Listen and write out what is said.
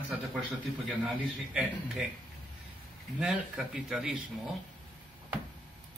Da questo tipo di analisi è che nel capitalismo.